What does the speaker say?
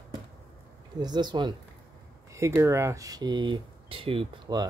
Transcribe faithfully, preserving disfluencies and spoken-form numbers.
Is this one, Higurashi two Plus.